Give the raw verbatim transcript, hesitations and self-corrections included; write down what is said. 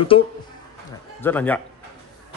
Bluetooth rất là nhạy.